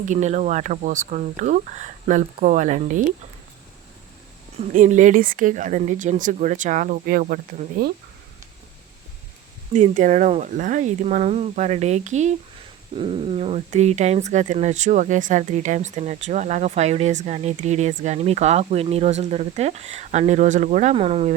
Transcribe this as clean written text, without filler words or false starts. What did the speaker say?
గిన్నెలో వాటర్ పోసుకుంటూ నలుపుకోవాలండి. దీని లేడీస్కే కాదండి, జెంట్స్కి కూడా చాలా ఉపయోగపడుతుంది దీన్ని తినడం వల్ల. ఇది మనం పర్ డేకి 3 టైమ్స్గా తినచ్చు, ఒకేసారి 3 టైమ్స్ తినచ్చు. అలాగా 5 డేస్ కానీ 3 డేస్ కానీ మీకు ఆకు ఎన్ని రోజులు దొరికితే అన్ని రోజులు కూడా మనం.